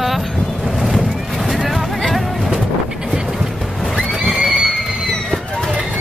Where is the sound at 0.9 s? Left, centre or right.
Centre.